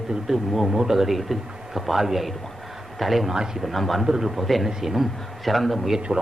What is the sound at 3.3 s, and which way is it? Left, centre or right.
Speech, centre.